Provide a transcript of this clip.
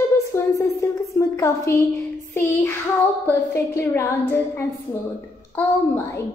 Tablespoons of Silkysmooth coffee. See how perfectly rounded and smooth. Oh my